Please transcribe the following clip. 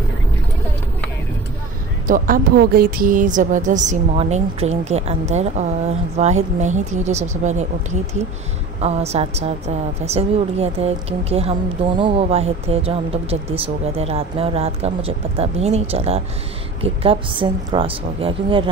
तो अब हो गई थी ज़बरदस्त सी मॉर्निंग ट्रेन के अंदर और वाहिद मैं ही थी जो सबसे पहले उठी थी और साथ साथ फैसल भी उठ गया था, क्योंकि हम दोनों वो वाहिद थे जो हम लोग जल्दी सो गए थे रात में। और रात का मुझे पता भी नहीं चला कि कब सिंध क्रॉस हो गया, क्योंकि।